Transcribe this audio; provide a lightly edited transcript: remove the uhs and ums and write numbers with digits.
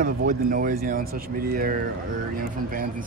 Avoid the noise, on social media or from fans and